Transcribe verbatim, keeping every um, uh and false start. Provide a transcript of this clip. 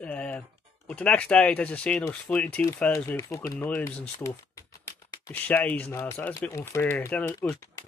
Uh, but the next day, as you seen, I was fighting two fellas with fucking knives and stuff. Machetes and all, so that's a bit unfair. Then it was.